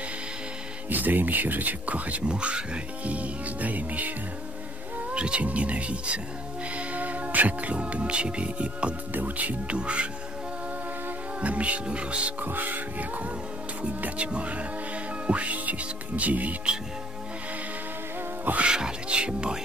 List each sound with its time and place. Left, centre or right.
0.8 s speech: right
2.3 s speech: centre
5.1 s speech: right
9.1 s speech: right
9.8 s speech: right
11.4 s speech: right
12.4 s speech: right
18.6 s speech: centre